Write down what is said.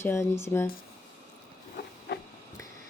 아니지만.